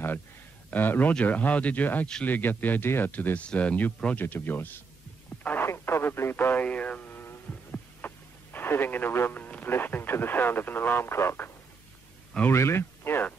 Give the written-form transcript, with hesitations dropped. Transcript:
Här. Roger, how did you actually get the idea to this new project of yours? I think probably by sitting in a room and listening to the sound of an alarm clock. Oh, really? Yeah.